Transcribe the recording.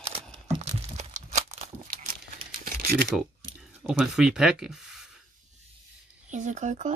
Beautiful. Open three pack. Here's a code card.